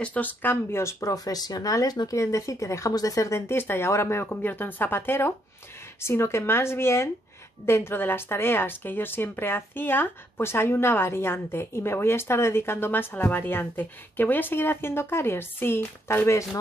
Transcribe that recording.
Estos cambios profesionales no quieren decir que dejamos de ser dentista y ahora me convierto en zapatero, sino que más bien dentro de las tareas que yo siempre hacía, pues hay una variante y me voy a estar dedicando más a la variante. ¿Que voy a seguir haciendo caries? Sí, tal vez, ¿no?